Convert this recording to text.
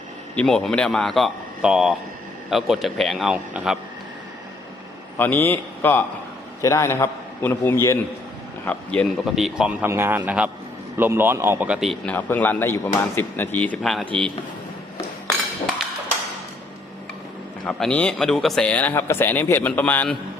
รีโมทผมไม่ได้เอามาก็ต่อแล้วกดจากแผงเอานะครับ ตอนนี้ก็จะได้นะครับ อุณหภูมิเย็นนะครับ เย็นปกติคอมทำงานนะครับ ลมร้อนออกปกตินะครับ เพิ่ง run ได้อยู่ประมาณ 10 นาที 15 นาทีนะครับ อันนี้มาดูกระแสนะครับ กระแส nameplate มันประมาณ